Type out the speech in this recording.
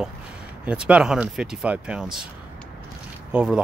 And it's about 155 pounds over the